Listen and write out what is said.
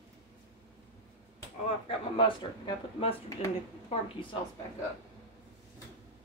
Oh, I forgot my mustard. I gotta put the mustard in the barbecue sauce back up.